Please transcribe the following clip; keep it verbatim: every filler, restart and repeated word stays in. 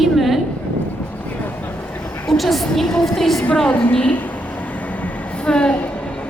Uczestników tej zbrodni w